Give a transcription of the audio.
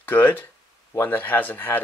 Good, one that hasn't had